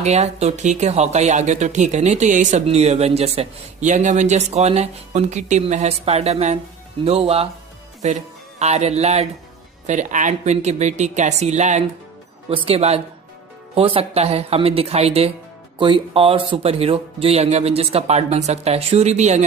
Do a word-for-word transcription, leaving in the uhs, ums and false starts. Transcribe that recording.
गया तो ठीक है, हॉकाई आ गया तो ठीक है, नहीं तो यही सब न्यू एवेंजर्स है। यंग एवेंजर्स कौन है? उनकी टीम में है स्पाइडरमैन, नोवा, फिर आयरन लैड, फिर एंटमैन की बेटी कैसी लैंग। उसके बाद हो सकता है हमें दिखाई दे कोई और सुपर हीरो जो यंग एवेंजर्स का पार्ट बन सकता है। शूरी भी यंग।